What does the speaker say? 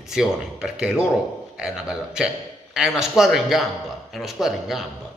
Attenzione, perché loro è una bella, cioè è una squadra in gamba, è una squadra in gamba.